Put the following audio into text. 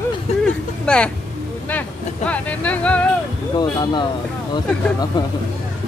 Nah. Nah, Pak, neneng kok. Tuh sana. Oh, sing kono.